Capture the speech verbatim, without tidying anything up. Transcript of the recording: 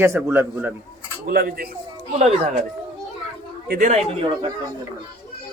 घ्या सर, गुलाबी गुलाबी. गुलाबी दे, गुलाबी धागा दे. हे दे ना इथून, एवढा कट करून दे मला.